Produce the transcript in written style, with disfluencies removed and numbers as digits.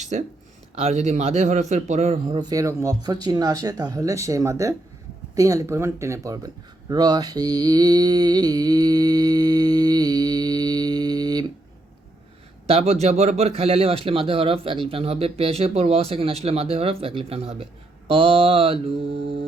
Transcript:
আসছে। আর যদি মাদের হরফের পরের হরফে এরকম ওয়াকফের চিহ্ন আসে তাহলে সেই মাদে তিন আলিফ পরিমাণ টেনে পড়বেন। রহিম। তারপর জবর পর খালি আলিফ আসলে মাদে হরফ এক আলিফ টান হবে, পেশের পর ওয়াও সেকেন্ড আসলে মাদে হরফ এক আলিফ টান হবে। ক্বালু।